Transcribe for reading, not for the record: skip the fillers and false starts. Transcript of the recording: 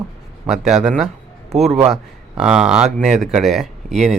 ಮತ್ತು ಅದನ್ನು ಪೂರ್ವ ಆಗ್ನೇಯದ ಕಡೆ ಏನಿದೆ.